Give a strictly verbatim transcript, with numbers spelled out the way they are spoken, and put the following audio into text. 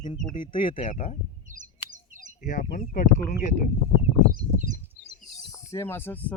तीन फूट इथं येत आहे. आता हे आपण कट करून घेतोय. सेम असंच.